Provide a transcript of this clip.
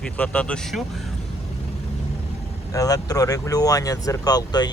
Світла та дощу, електрорегулювання дзеркал та.